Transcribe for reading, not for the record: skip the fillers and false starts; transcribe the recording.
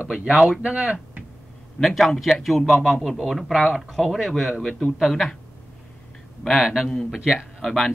ប្រយោជន៍ហ្នឹងណា នឹងចង់បញ្ជាក់ជូនបងប្អូនហ្នឹងប្រើអត់ខុសទេ វាទូទៅណាស់។ បាទ នឹងបញ្ជាក់ឲ្យបាន។